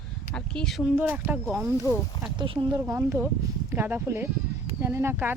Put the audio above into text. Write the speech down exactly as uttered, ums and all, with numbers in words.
আর কি সুন্দর একটা গন্ধ, এত সুন্দর গন্ধ গাঁদা ফুলের, জানি না কার।